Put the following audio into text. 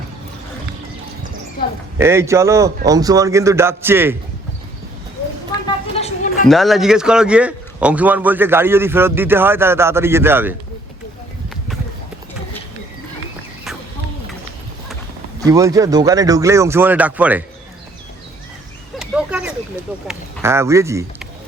এই চলো, অংশুমান কিন্তু ডাকছে। না না, জিজ্ঞেস করো গিয়ে। অংশুমান বলছে গাড়ি যদি ফেরত দিতে হয় তাহলে তাড়াতাড়ি যেতে হবে। কি বলছো? দোকানে ঢুকলেই অংশুমানের ডাক পড়ে। দোকানে ঢুকলে, দোকানে। হ্যাঁ বুঝেছি।